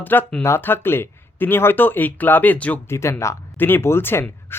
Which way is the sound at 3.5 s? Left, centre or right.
Left.